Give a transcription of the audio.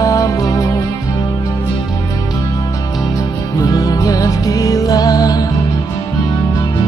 Mengertilah.